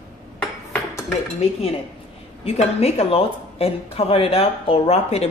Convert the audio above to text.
Making it. You can make a lot and cover it up or wrap it and